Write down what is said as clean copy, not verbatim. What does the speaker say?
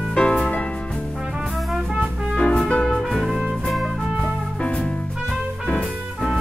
(no speech)